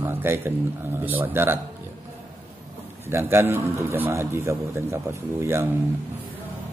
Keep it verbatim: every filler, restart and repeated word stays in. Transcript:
Memakai uh, lewat darat. Ya. Sedangkan untuk jemaah haji Kabupaten Kapuas Hulu yang